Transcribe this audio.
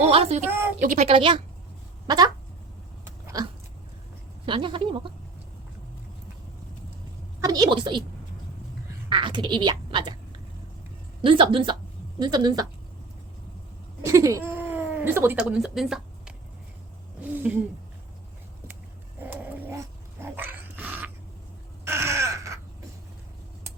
어, 알았어. 여기 발가락이야? 맞아? 아. 아니야, 하빈이 먹어. 하빈이 입 어딨어, 입. 아, 그게 입이야. 맞아. 눈썹, 눈썹. 눈썹, 눈썹. 눈썹 어디 있다고, 눈썹, 눈썹.